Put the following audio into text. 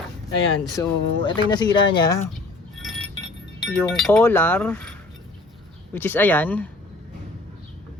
Ayan, so ito yung nasira niya. Yung collar, which is ayan.